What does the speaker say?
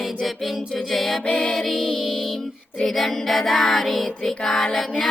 జపించు జయభేరి త్రిదండధారి త్రికాల.